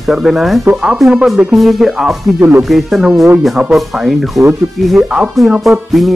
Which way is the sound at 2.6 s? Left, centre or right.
Centre.